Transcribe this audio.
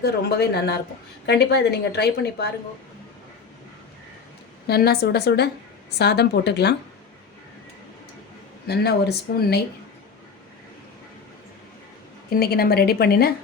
ரொம்பவே நல்லாயிருக்கும். கண்டிப்பாக இதை நீங்கள் ட்ரை பண்ணி பாருங்க. நல்லா சுட சுட சாதம் போட்டுக்கலாம். நல்லா ஒரு ஸ்பூன் நெய். இன்றைக்கி நம்ம ரெடி பண்ணின.